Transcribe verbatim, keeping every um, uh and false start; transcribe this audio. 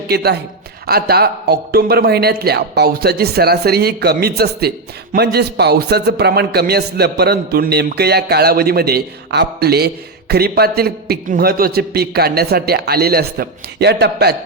शक्यता आहे. आता ऑक्टोबर महिन्यातल्या पावसाची सरासरी ही कमीच असते, म्हणजेच पावसाचं प्रमाण कमी असलं, परंतु नेमकं या कालावधीमध्ये आपले खरीपातील पीक, महत्त्वाचे पीक काढण्यासाठी आलेलं असतं. या टप्प्यात.